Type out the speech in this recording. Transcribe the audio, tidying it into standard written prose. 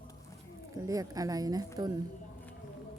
ก็เรียกอะไรนะต้น